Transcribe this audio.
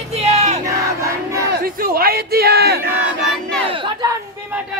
සිසු අයිතිය සටන් බිමට.